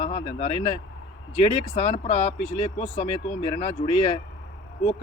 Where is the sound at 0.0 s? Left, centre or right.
Left.